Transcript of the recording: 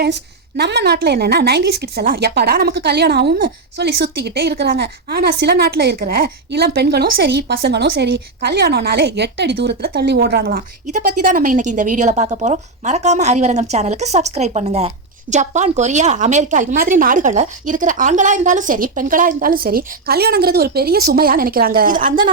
Friends, நம்ம நாட்டில் என்னன்னா 90s kids எல்லாம் எப்படா நமக்கு கல்யாணம் ஆகும்னு சொல்லி சுத்திக்கிட்டே இருக்கிறாங்க. ஆனால் சில நாட்டில் இருக்கிற இளம் பெண்களும் சரி பசங்களும் சரி கல்யாணம்னாலே 8 அடி தூரத்தில் தள்ளி ஓடுறாங்களாம். இதை பற்றி தான் நம்ம இன்னைக்கு இந்த வீடியோவில் பார்க்க போகிறோம். மறக்காம அறிவரங்கம் சேனலுக்கு சப்ஸ்கிரைப் பண்ணுங்க. ஜப்பான், கொரியா, அமெரிக்கா இது மாதிரி நாடுகளில் இருக்கிற ஆண்களா இருந்தாலும் சரி பெண்களா இருந்தாலும் சரி கல்யாணங்கிறது ஒரு பெரிய சுமையா நினைக்கிறாங்க. இது அந்த